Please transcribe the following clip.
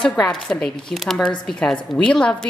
So grab some baby cucumbers because we love